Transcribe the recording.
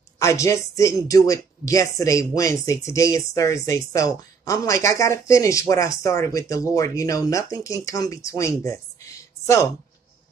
I just didn't do it yesterday, Wednesday. Today is Thursday. So I'm like, I got to finish what I started with the Lord. You know, nothing can come between this. So